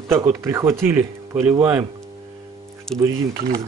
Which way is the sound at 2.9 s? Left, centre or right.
Centre.